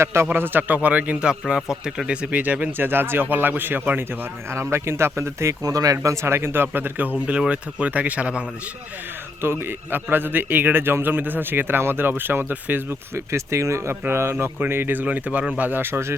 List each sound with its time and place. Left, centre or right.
0.0 s speech: right
0.3 s speech: right
4.5 s speech: right
5.6 s speech: right
7.3 s speech: centre
9.4 s a man's voice: right
13.1 s a man's voice: right
15.0 s a man's voice: right